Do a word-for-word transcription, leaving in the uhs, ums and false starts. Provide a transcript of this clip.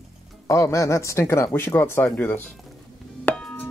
Oh man, that's stinking up. We should go outside and do this.